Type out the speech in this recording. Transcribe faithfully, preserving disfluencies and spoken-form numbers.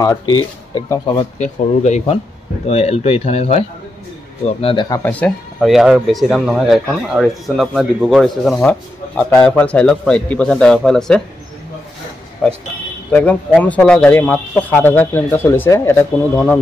মাৰুতি একদম চবতকৈ সৰু গাড়ীখন। তো Alto eight hundred হয়। তো আপোনাৰ দেখা পাইছে। আৰু ইয়াৰ বেছি দাম নহয় গাড়ীখন। আৰু ৰেজিষ্ট্ৰেশ্যন আপোনাৰ ডিব্ৰুগড় ৰেজিষ্ট্ৰেশ্যন হয়। আৰু টায়াৰ ফাইল চাই লওক, প্ৰায় eighty percent tyre file আছে। তো একদম কম চলা গাড়ী, মাত্ৰ সাত হাজাৰ কিলোমিটাৰ চলিছে। এটা কোনো ধৰণৰ।